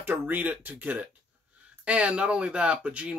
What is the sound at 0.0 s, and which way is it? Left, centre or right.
Speech, right.